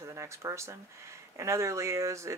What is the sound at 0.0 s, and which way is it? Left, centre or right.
Speech, right.